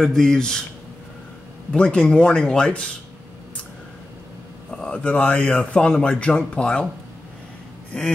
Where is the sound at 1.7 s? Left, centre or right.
Centre.